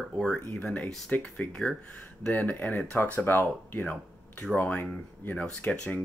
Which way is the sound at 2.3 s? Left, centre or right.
Left.